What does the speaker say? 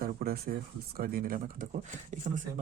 তার উপরে আছে হোল স্কোয়ার দিয়ে নিলাম। এখন দেখো, এখানেও সেম।